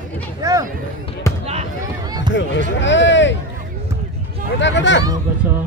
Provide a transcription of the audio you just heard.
मौका छ।